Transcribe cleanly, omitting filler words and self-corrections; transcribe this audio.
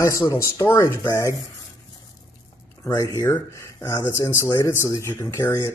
Nice little storage bag right here that's insulated so that you can carry it.